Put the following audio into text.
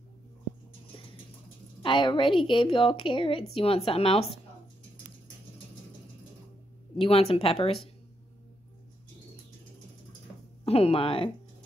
I already gave y'all carrots. You want something else? You want some peppers? Oh my.